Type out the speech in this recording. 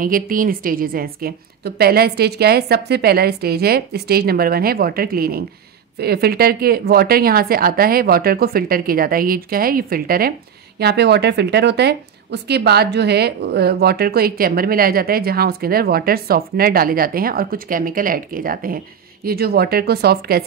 ये तीन स्टेजेस हैं इसके। तो पहला स्टेज क्या है? सबसे पहला स्टेज है, स्टेज नंबर 1 है water cleaning. Filter के वाटर यहाँ से आता है, वाटर को फिल्टर किया जाता है। ये क्या है? ये फिल्टर है, यहाँ पे वाटर फिल्टर होता है। उसके बाद जो है वाटर को एक चैम्बर में लाया जाता है जहाँ उसके अंदर वाटर सॉफ्टनर डाले जाते हैं और कुछ केमिकल ऐड किए जाते हैं। ये जो वाटर को सॉफ्ट कैसे